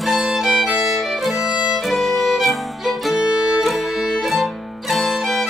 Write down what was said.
(no speech)